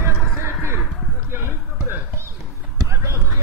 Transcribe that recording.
Säger till. Jag lyssnar på det.